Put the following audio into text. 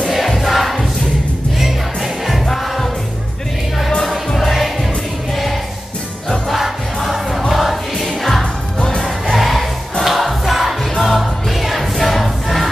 Jak czarny szyk,